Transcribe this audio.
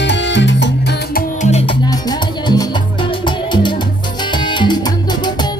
Son amores la playa y las palmeras. Canto porque